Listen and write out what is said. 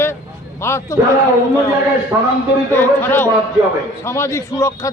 মারাত্মক যারা অন্য জায়গায় স্থানান্তরিত হয়েছে বাদ যাবে। সামাজিক সুরক্ষা।